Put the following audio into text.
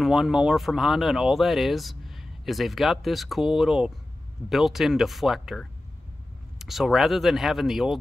One mower from Honda, and all that is, is they've got this cool little built-in deflector. So rather than having the old